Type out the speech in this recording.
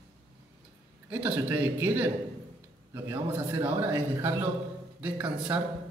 Esto, si ustedes quieren, lo que vamos a hacer ahora es dejarlo descansar.